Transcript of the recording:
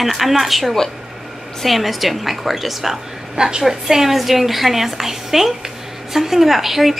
And I'm not sure what Sam is doing. My cord just fell. Not sure what Sam is doing to her nails. I think something about Harry